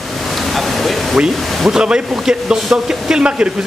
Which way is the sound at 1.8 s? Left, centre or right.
Centre.